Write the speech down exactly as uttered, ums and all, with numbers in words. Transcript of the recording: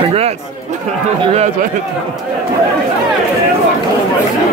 Congrats. Congrats, man.